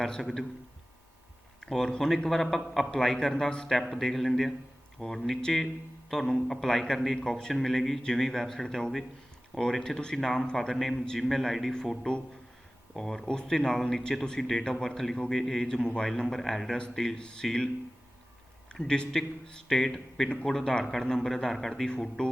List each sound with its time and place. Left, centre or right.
0.0 s speech: centre
1.6 s speech: centre
18.7 s speech: centre